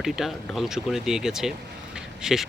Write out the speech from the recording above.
ধ্বংস করে দিয়ে গেছে। শেষ।